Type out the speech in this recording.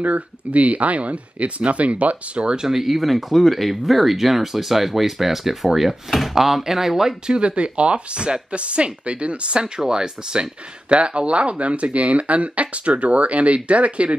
Under the island, it's nothing but storage, and they even include a very generously sized wastebasket for you. And I like, too, that they offset the sink. They didn't centralize the sink. That allowed them to gain an extra drawer and a dedicated